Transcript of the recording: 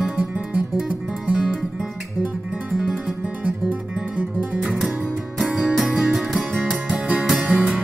(no speech)